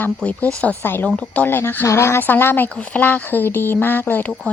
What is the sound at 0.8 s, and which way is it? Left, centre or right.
Speech, left.